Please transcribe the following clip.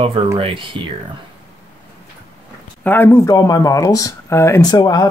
Cover right here. I moved all my models, and so I'll have